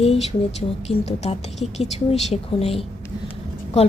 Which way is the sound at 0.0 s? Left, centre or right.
Left.